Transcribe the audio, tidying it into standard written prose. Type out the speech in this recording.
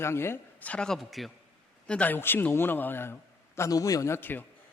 향해 살아가 볼게요. 근데 나 욕심 너무나 많아요. 나 너무 연약해요.